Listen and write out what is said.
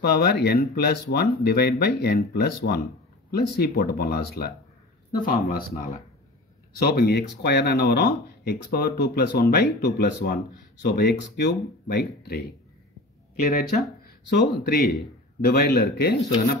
Power n plus 1 divide by n plus 1 plus c போட்டுப்போம் லாஸ்ட்டில் இந்த ஃபார்முலாஸ்னால. ஸோ இப்போ இங்கே எக்ஸ் ஸ்கொயர்னா என்ன வரும்? X power 2 plus 1 by 2 plus 1. So இப்போ x cube by 3. Clear ஆயிடுச்சா? ஸோ 3 டிவைடில் இருக்குது. ஸோ என்ன?